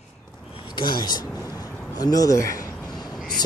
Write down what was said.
Guys, another.